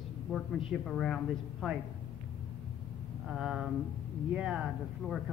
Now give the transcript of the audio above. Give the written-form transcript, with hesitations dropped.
Workmanship around this pipe. Yeah, the floor.